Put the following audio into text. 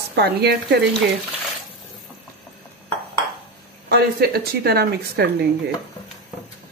पानी ऐड करेंगे और इसे अच्छी तरह मिक्स कर लेंगे।